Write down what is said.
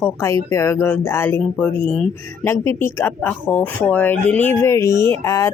Ako kay Puregold Aling Puring. Nagpi-pick up ako for delivery at